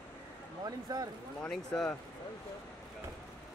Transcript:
Morning sir. Morning sir.